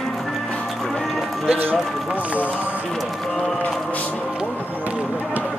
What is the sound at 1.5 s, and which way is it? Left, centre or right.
Speech, right.